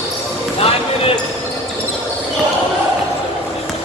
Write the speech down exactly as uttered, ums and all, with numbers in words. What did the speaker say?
Nine minutes.